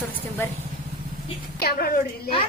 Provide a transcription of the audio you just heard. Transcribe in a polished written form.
ತೋರಿಸ್ತೀನಿ ಬರ್ರಿ. ಕ್ಯಾಮ್ರಾ ನೋಡ್ರಿ ಇಲ್ಲಿ.